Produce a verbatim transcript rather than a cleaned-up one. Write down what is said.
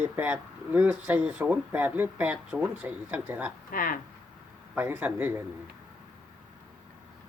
แปดหรือสี่ศูนย์แปดหรือแปดศูนย์สี่จังซี่นะ ค่ะ ไปจังซั่นได้ยังไง